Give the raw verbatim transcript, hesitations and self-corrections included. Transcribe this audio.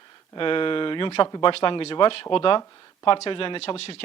E, yumuşak bir başlangıcı var. O da parça üzerinde çalışırken.